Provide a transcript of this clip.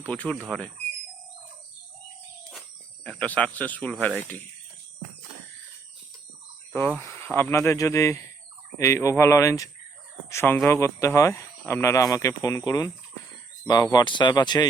প্রচুর ধরে, একটা সাকসেসফুল ভ্যারাইটি। তো আপনাদের যদি এই ওভাল অরেঞ্জ সংগ্রহ করতে হয়, আপনারা আমাকে ফোন করুন বা হোয়াটসঅ্যাপ আছে।